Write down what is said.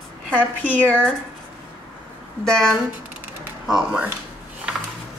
Happier than Homer.